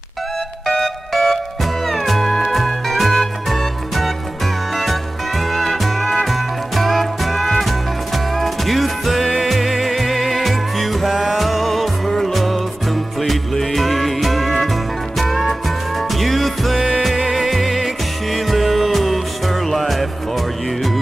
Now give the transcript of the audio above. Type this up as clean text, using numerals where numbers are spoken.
You think you have her love completely. You think she lives her life for you.